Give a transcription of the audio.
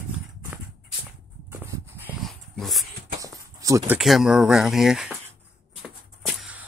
We'll flip the camera around here.